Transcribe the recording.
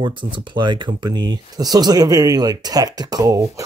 Sports and Supply Company. This looks like a very like tactical.